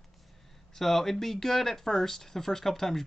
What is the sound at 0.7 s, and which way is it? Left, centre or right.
Speech, centre.